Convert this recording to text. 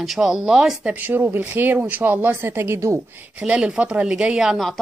إن شاء الله استبشروا بالخير، وإن شاء الله ستجدوه خلال الفترة اللي جاية.